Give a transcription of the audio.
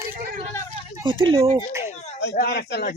কত লোক।